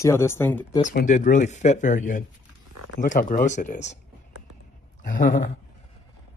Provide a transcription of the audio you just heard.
See how this one did really fit very good. Look how gross it is.